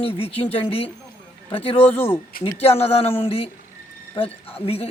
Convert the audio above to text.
వీక్షించండి. ప్రతిరోజు నిత్య అన్నదానం ఉంది. మీకు.